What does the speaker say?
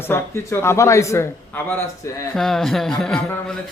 সবকিছু আবার আইছে। আবার আসছে, হ্যাঁ। আপনার মানে।